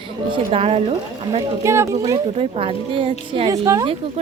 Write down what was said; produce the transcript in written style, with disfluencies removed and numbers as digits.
এসে দাঁড়ালো। আমরা টোটোয় উঠবো বলে টোটোয় পা দিতে যাচ্ছি, আর এই যে।